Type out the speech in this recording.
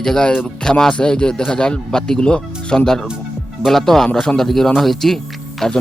জায়গায় খেমা আছে, এই যে দেখা যায় বাতিগুলো। সন্ধ্যার বেলা তো আমরা সন্ধ্যার দিকে রওনা হয়েছি, তার জন্য।